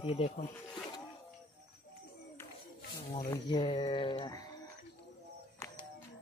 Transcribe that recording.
ये देखो, और ये।